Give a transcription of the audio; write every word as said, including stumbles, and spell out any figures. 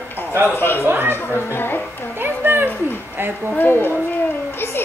Tyler probably was one of the first people. That's Murphy. April fourth.